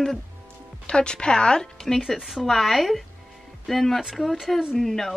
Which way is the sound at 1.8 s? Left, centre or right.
Centre.